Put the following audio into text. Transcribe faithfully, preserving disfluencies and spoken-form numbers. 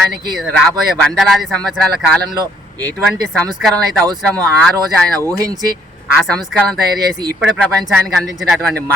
రాబోయే వందలాది సంవత్సరాల కాలంలో ఎటువంటి సంస్కరణలు అయితే అవసరమో ఆ రోజు ఆయన ఊహించి ఆ సంస్కరణలు తయారు చేసి ఇప్పటి ప్రపంచానికి అందించినటువంటి.